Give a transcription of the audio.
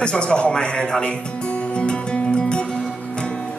This one's called Hold My Hand, Honey.